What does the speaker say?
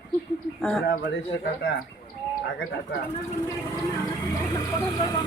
আবার এসে টাটা, আগে টাটা।